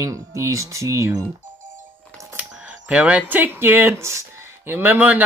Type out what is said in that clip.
These to you. Pair of tickets. Remember.